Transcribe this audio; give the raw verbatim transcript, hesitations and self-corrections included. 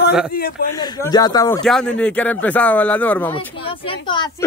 Ya está boqueando y ni siquiera ha empezado la norma. No, es que yo siento así.